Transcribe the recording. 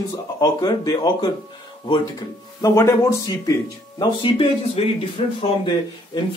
Occur, they occur vertically. Now what about seepage? Now seepage is very different from the